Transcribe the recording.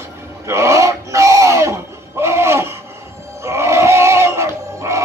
No! Oh! Oh!